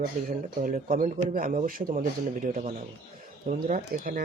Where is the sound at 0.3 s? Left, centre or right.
Right.